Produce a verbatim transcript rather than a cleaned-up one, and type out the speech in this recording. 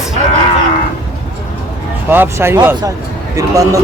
সব শাহিওয়াল। তিপ্পান্ন।